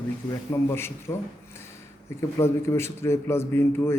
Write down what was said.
B cube, এক নম্বর সূত্র। এ cube plus B কিউবের সূত্র a plus b into.